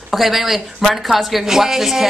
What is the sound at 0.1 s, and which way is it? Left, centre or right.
A woman's voice, centre.